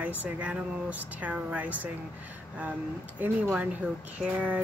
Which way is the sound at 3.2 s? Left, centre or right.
Right.